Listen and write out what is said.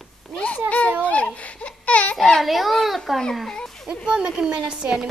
Missä se oli? Se oli ulkona. Nyt voimmekin mennä siihen.